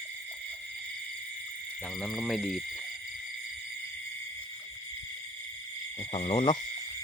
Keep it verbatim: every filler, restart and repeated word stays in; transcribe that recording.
หลังนั้นก็ไม่ดีด ฝั่งโน้นเนาะ